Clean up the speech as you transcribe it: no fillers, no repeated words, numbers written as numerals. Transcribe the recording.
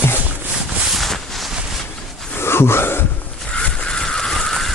Фух.